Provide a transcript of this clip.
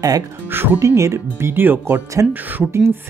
এক শুটিংয়ের ভিডিও করছেন শুটিং।